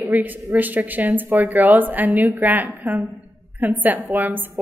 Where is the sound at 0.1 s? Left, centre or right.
Right.